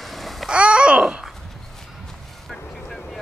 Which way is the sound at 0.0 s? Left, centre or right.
Centre.